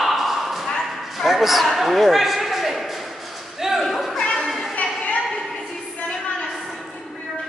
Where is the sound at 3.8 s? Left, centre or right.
Centre.